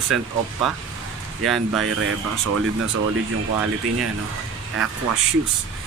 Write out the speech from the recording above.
Off pa. Yan, by Reba. Solid na solid yung quality niya, no? Aqua shoes.